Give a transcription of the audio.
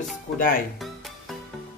Kudai.